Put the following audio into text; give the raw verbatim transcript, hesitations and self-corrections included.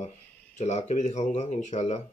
चला के भी दिखाऊंगा इंशाल्लाह।